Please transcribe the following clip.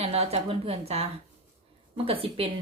แล้วจ้ะเพื่อนๆจ้า มันก็สิเป็น